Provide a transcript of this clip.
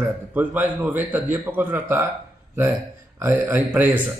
Depois mais 90 dias para contratar, né, a empresa.